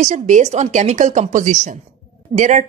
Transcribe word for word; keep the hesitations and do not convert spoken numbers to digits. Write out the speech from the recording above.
Based on chemical composition. There are